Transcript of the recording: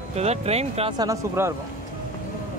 ஏதாவது train cross ஆனால் சூப்பராக இருக்கும்.